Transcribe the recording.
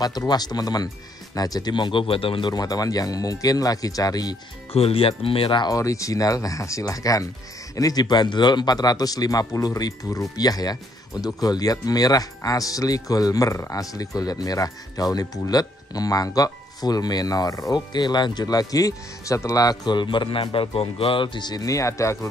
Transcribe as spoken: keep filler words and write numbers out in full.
Empat ruas teman-teman. Nah, jadi monggo buat teman-teman teman yang mungkin lagi cari Goliath merah original, nah silahkan. Ini dibanderol empat ratus lima puluh ribu rupiah ya untuk Goliath merah asli Golmer, asli Goliath merah, daunnya bulat, ngemangkok, full menor. Oke, lanjut lagi. Setelah Golmer nempel bonggol, di sini ada.